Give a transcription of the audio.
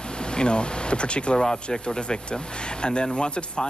The particular object or the victim. And then once it finds